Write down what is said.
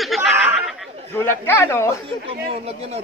Gulat ka, no? Yung kamo, lagyan.